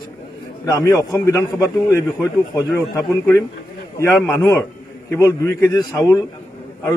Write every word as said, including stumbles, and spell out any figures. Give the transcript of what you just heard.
আমি অসম বিধানসভাতো এই বিষয়টো সজোৰে উত্থাপন কৰিম। ইয়াৰ মানুহৰ কেৱল দুই কেজি চাউল। আৰু।